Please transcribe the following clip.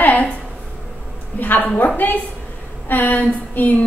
That you have work days, and in